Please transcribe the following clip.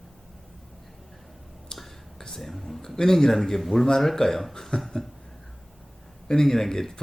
글쎄요, 뭐, 은행이라는 게 뭘 말할까요? 은행이라는 게.